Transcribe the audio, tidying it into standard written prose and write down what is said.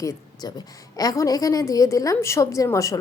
যাবে। এখন এখানে দিয়ে দিলাম সবজির মশলা।